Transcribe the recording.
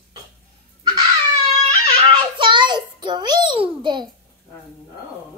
Ah, I screamed. I know.